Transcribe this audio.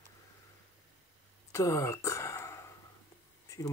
Так. Фирма.